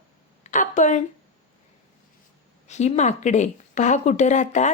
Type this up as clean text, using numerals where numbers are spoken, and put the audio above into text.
आपण. ही माकडे पहा कुठे राहतात?